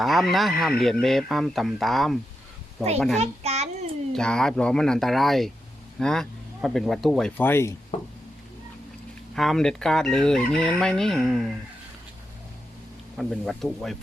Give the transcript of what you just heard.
ามนะ ห้ามเลียนแบบห้ามทำตามเพราะมันอัน กัน ใช่เพราะมันอันตรายนะ มันเป็นวัตถุไวไฟ ห้ามเด็ดขาดเลยนี่เห็นไหมนี่ มันเป็นวัตถุไว